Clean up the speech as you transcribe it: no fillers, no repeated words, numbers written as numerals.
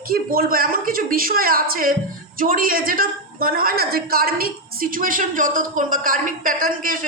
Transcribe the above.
কি বলবো, এমন কিছু বিষয় আছে জড়িয়ে যেটা মনে হয় না যে কার্মিক সিচুয়েশন যতক্ষণ বা কার্মিক প্যাটার্নকে।